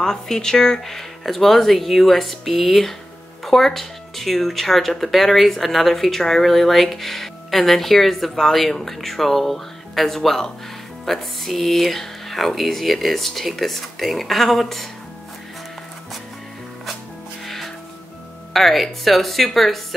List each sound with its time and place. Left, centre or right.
0.0 s speech: centre
0.8 s speech: centre
18.5 s speech: centre